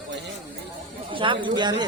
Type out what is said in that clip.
ช้างกินเบียร์พี่